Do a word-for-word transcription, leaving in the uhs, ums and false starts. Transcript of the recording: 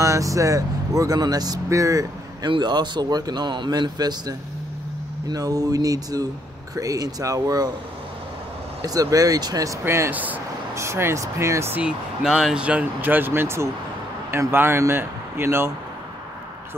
Mindset, working on that spirit, and we also working on manifesting, you know, what we need to create into our world. It's a very transparent, transparency, non-judgmental environment, you know.